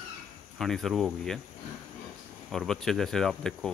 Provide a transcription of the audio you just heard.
आनी शुरू हो गई है। और बच्चे जैसे आप देखो।